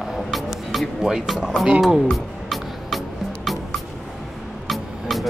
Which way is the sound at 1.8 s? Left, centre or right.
Centre.